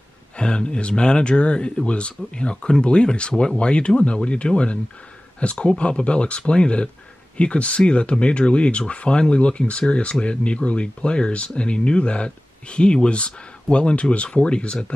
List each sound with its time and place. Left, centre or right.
0.4 s speech: left